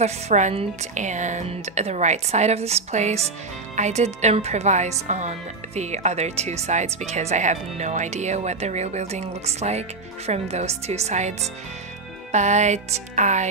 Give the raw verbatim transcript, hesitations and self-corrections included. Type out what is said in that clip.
The front and the right side of this place. I did improvise on the other two sides because I have no idea what the real building looks like from those two sides. But I